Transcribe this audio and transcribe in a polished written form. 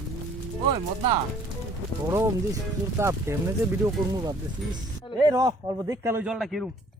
ওই মদনা। গরম যে সূর্যের তাপ, কেমনে যে ভিডিও করবো ভাবতেছিস। এই র, অল্প দেখ ওই জলটা কিরম।